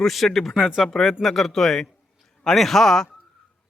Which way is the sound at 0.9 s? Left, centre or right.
Centre.